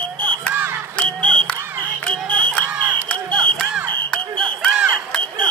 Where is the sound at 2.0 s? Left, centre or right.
Centre.